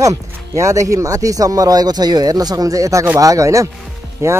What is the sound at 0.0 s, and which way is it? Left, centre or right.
Speech, right.